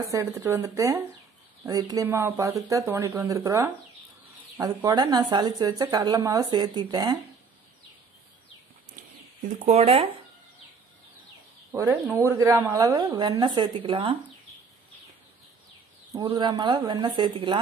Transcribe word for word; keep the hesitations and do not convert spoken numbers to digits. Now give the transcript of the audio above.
எடுத்துகிட்டு வந்துட்டு அது இட்லி மாவை பார்த்துட்டு தான் தோண்டிட்டு வந்திருக்கிறோம். அது கூட நான் சலிச்சு வச்ச கடலை மாவை சேர்த்திட்டேன். இது கூட ஒரு நூறு கிராம் அளவு வெண்ணெய் சேர்த்திக்கலாம். நூறு கிராம் அளவு வெண்ணெய் சேர்த்திக்கலாம்.